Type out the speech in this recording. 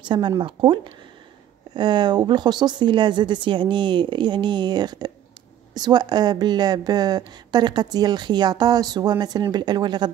بثمن معقول، وبالخصوص الا زادت يعني سواء بطريقة ديال الخياطة، سواء مثلا بالألوان اللي.